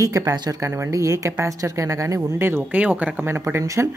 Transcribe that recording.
ఈ కెపాసిటర్ కానివ్వండి, ఏ కెపాసిటర్కైనా కానీ ఉండేది ఒకే ఒక రకమైన పొటెన్షియల్.